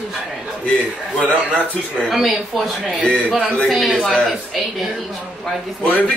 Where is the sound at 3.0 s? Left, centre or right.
Left.